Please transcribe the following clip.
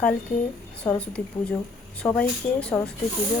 কালকে সরস্বতী পুজো, সবাইকে সরস্বতী পুজো।